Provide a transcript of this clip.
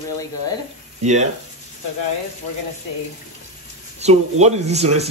Really good. Yeah. So guys, we're gonna see. So what is this recipe?